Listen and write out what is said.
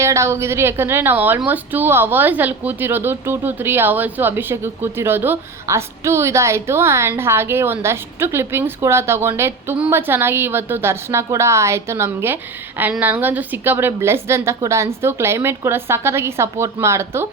Tired ಆಗೋಗಿದ್ರಿ, ಯಾಕಂದರೆ ನಾವು almost 2 hours ಅಲ್ಲಿ ಕೂತಿರೋದು, 2 to 3 hours ಅಭಿಷೇಕಕ್ಕೆ ಕೂತಿರೋದು, ಅಷ್ಟು ಇದಾಯಿತು. ಆ್ಯಂಡ್ ಹಾಗೆ ಒಂದಷ್ಟು ಕ್ಲಿಪ್ಪಿಂಗ್ಸ್ ಕೂಡ ತಗೊಂಡೆ. ತುಂಬ ಚೆನ್ನಾಗಿ ಇವತ್ತು ದರ್ಶನ ಕೂಡ ಆಯಿತು ನಮಗೆ. ಆ್ಯಂಡ್ ನನಗಂತೂ ಸಿಕ್ಕಾಪಟ್ಟೆ ಬ್ಲೆಸ್ಡ್ ಅಂತ ಕೂಡ ಅನಿಸ್ತು. ಕ್ಲೈಮೇಟ್ ಕೂಡ ಸಖತ್ತಾಗಿ ಸಪೋರ್ಟ್ ಮಾಡ್ತು.